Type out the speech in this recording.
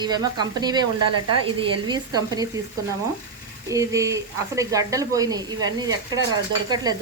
ఇవేమో కంపెనీవే ఉండాలట. ఇది ఎల్వీస్ కంపెనీ తీసుకున్నాము. ఇది అసలు ఈ గడ్డలు పోయినాయి, ఇవన్నీ ఎక్కడ దొరకట్లేదు.